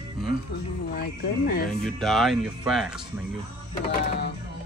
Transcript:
Oh my goodness. Then you die and you fax, and you Wow.